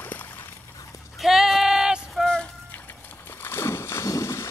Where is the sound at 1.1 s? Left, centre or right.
Centre.